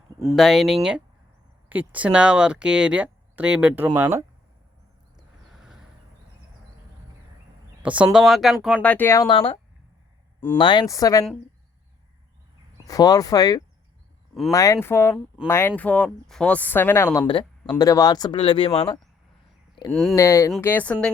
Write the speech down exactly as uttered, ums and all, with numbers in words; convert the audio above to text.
Dining, kitchen, work area, three ബെഡ്റൂമാണ്. അപ്പോൾ സ്വന്തമാക്കാൻ കോൺടാക്റ്റ് ചെയ്യാവുന്നതാണ്. Nine seven four five nine four nine four four seven ആണ് number. Number വാട്സപ്പിൽ ലഭ്യമാണ്. ഇൻ കേസ് എന്തെങ്കിലും.